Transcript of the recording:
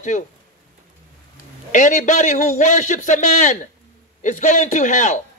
Too. Anybody who worships a man is going to hell.